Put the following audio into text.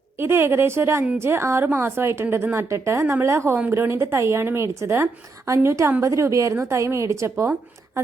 ഇത് ഏകദേശം ഒരു 5-6 മാസമായിട്ടുണ്ട് ഇത് നട്ടിട്ട്. നമ്മൾ ഹോം ഗ്രൗണ്ടിന്റെ തൈയാണ് മേടിച്ചത്. 550 രൂപയായിരുന്നു തൈ മേടിച്ചപ്പോൾ.